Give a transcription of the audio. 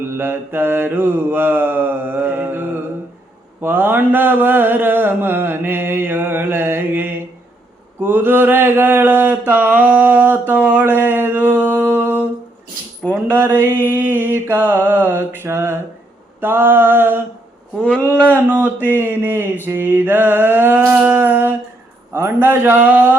ತರುವ. ಪಾಂಡವರ ಮನೆಯೊಳಗೆ ಕುದುರೆಗಳ ತಾ ತೊಳೆದು ಪುಂಡರೀಕಾಕ್ಷ ತಾ ಹುಲ್ಲನು ತಿನಿಸಿದ ಅಂಡಜ.